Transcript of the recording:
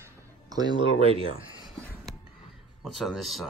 Clean little radio. What's on this side?